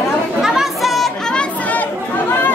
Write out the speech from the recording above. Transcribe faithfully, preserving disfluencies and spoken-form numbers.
¡Avancen! ¡Avancen!